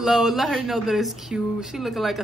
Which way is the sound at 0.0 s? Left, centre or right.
Centre.